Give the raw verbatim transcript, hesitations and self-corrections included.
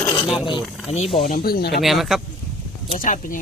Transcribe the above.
มากเลย อันนี้บ่อน้ำผึ้งนะครับ เป็นไงบ้างครับ รสชาติเป็นยังไง